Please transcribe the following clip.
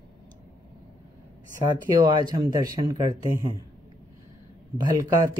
साथियों, आज हम दर्शन करते हैं भलका।